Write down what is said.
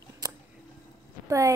But